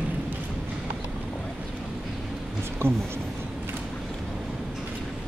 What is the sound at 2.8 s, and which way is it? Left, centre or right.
Speech, right.